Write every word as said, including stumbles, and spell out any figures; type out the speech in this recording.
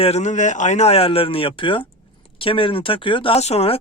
Ayarını ve ayna ayarlarını yapıyor. Kemerini takıyor. Daha sonra